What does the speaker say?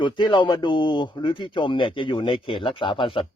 จุดที่เรามาดูหรือที่ชมเนี่ยจะอยู่ในเขตรักษาพันธุ์สัตว์